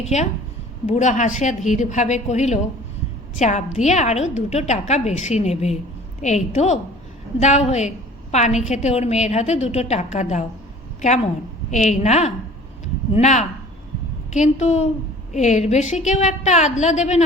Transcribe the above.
দেখিয়া বুড়ো হাসিয়া ধীরভাবে কহিল, চাপ দিয়ে আরও দুটো টাকা বেশি নেবে, এই তো। দাও হয়ে পানি খেতে ওর মেয়ের হাতে দুটো টাকা দাও, কেমন? এই না? না, কিন্তু এর বেশি কেউ একটা আদলা দেবে না।